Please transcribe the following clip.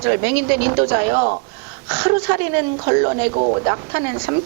절 맹인된 인도자여, 하루살이는 걸러내고 낙타는